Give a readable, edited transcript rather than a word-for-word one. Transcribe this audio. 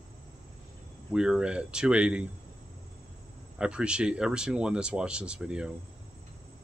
We're at 280. I appreciate every single one that's watched this video.